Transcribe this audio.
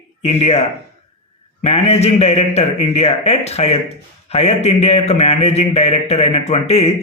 India, managing director India at Hyatt. Hyatt India యొక్క managing director అయినటువంటి